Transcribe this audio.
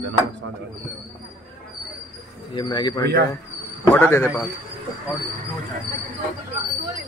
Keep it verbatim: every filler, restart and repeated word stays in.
ये Maggi point है, order दे दे पास। और दो चाय।